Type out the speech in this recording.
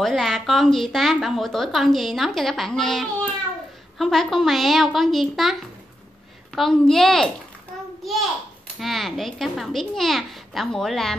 Là con gì ta? Bạn muội tuổi con gì? Nói cho các bạn nghe. Không phải con mèo, con gì ta? Con dê. Con dê. À, để các bạn biết nha. Bạn muội là.